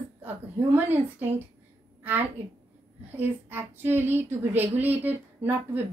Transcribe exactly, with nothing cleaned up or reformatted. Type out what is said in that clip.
A human instinct and it is actually to be regulated, not to be.